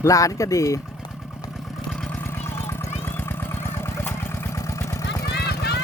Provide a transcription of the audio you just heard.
หลานก็ดี